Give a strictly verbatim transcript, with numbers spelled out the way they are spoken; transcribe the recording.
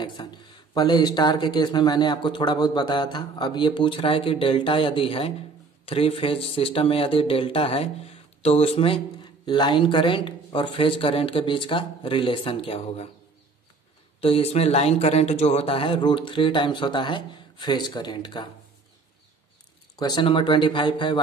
पहले स्टार के केस में मैंने आपको थोड़ा बहुत बताया था। अब ये पूछ रहा है कि डेल्टा यदि है, three phase system में यदि डेल्टा है तो उसमें लाइन करंट और फेज करंट के बीच का रिलेशन क्या होगा। तो इसमें लाइन करंट जो होता है root three times होता है फेज करंट का। Question number twenty five है।